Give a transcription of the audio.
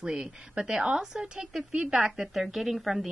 But they also take the feedback that they're getting from the